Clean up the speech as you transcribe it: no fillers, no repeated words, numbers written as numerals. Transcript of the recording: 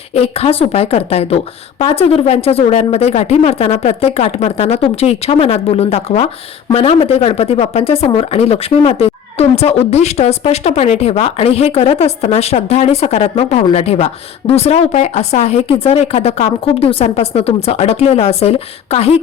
एक खास उपाय करता येतो. पाच दुर्वांच्या जोड्यांमध्ये गाठी मारताना प्रत्येक गाठ मारताना तुमची इच्छा मनात बोलून दाखवा. मनामध्ये गणपती बाप्पांच्या समोर आणि लक्ष्मी माते तुमचं उद्दिष्ट स्पष्टपणे ठेवा आणि हे करत असताना श्रद्धा आणि सकारात्मक भावना ठेवा. दुसरा उपाय असा आहे की जर एखादं काम खूप दिवसांपासून तुमचं अडकलेलं असेल, काही